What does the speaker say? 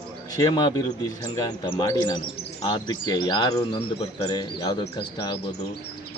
ಕ್ಷೇಮಾಭಿವೃದ್ಧಿ ಸಂಘ ಅಂತ ಮಾಡಿ ನಾನು ಅದಕ್ಕೆ ಯಾರು ನೊಂದು ಬರ್ತಾರೆ, ಯಾವುದೋ ಕಷ್ಟ ಆಗ್ಬೋದು.